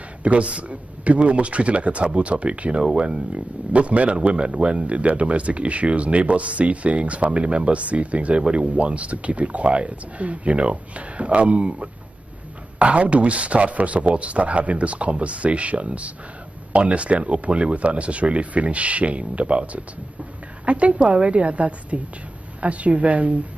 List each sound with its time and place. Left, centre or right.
0.2 s speech: right
3.7 s speech: right